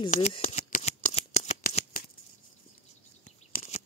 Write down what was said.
Veut.